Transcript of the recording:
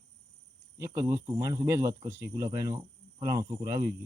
એક જ વસ્તુ માણસો બે જ વાત કરશે, ગુલાભાઈનો ફલાણો છોકરો આવી ગયો.